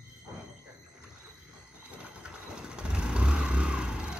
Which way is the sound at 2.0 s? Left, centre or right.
Right.